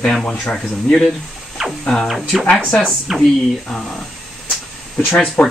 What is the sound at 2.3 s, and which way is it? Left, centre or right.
Speech, centre.